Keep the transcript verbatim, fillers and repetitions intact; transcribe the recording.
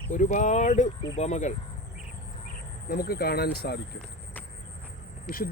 ഒരുപാട് ഉപമകൾ നമുക്ക് കാണാൻ സാധിക്കും. വിശുദ്ധ.